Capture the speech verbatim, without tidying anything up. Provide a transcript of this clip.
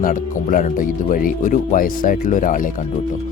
നടക്കുമ്പോഴാണ് കേട്ടോ ഇതുവഴി ഒരു വയസ്സായിട്ടുള്ള ഒരാളെ കണ്ടു കേട്ടോ.